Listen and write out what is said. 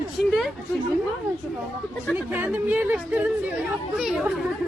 İçinde çocuğun var mı acaba? Şimdi kendim yerleştirdim diyor. Yok diyor.